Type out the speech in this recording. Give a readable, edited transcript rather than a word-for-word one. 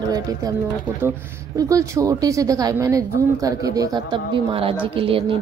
बैठे थे हम लोगों को तो बिल्कुल छोटे से दिखाई, मैंने जूम करके देखा तब भी महाराज जी क्लियर नहीं।